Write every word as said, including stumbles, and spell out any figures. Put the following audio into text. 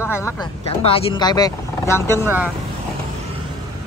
Có hai mắt nè, chẳng ba zin cây b, dàn chân là.